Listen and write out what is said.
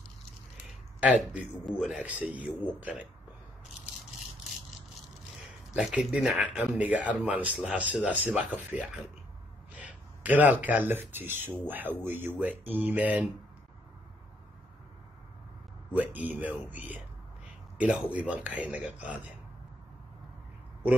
Aad bay ugu wanaagsan yihiin, wuu qiray. Laakiin dhinaca amniga armaan islahaa sidaasibaa ka fiican. Qiraalkaa laftiisu waxa weeye waa iimaan, waa iimaan weeyaan. Ilaahu iimaanka haynaga qaadin.